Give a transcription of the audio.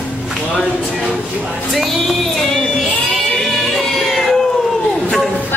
1, 2, damn!